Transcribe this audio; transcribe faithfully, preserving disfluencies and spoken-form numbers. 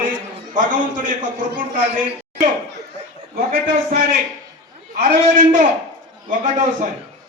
భగవంతుడి యొక్క కృప ఉంటుంది. ఒకటోసారి అరవై రెండు, ఒకటోసారి.